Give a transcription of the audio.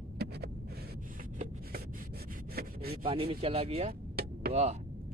ये पानी में चला गया। वाह।